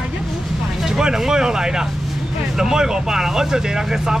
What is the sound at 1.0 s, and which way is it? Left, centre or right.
Speech, centre.